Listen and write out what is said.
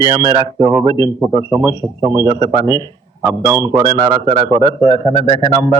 মিডিয়ামে রাখতে হবে ডিম ফোটার সময়, সবসময় যাতে পানি আপ ডাউন করে, নাড়াচাড়া করে। তো এখানে দেখেন আমরা।